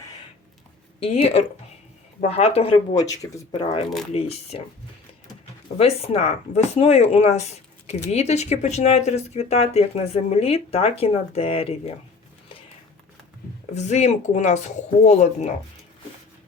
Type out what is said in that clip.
І багато грибочків збираємо в лісі. Весна. Весною у нас квіточки починають розквітати як на землі, так і на дереві. Взимку у нас холодно.